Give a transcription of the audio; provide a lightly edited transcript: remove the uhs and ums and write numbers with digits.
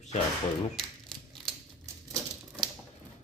Bıçağı koymuş.